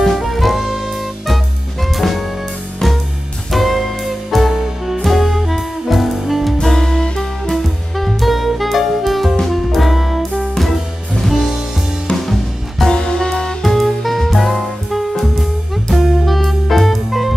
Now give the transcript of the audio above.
(no speech)